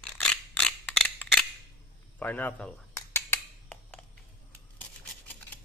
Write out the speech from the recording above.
Pineapple.